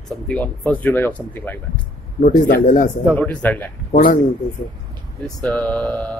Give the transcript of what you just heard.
Something on 1st July or something like that. Notice धाडलेलें आसा? Notice धाडल्या. कोणाक notice? This.